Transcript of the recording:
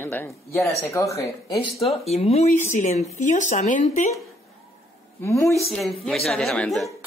Y ahora se coge esto y muy silenciosamente, muy silenciosamente. Muy silenciosamente.